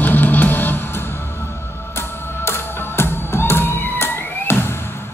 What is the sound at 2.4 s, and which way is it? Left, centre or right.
Music, left.